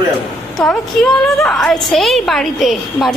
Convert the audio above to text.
তবে কি বলো তো, সেই বাড়িতে।